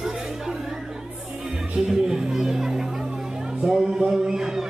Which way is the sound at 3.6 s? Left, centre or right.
Centre.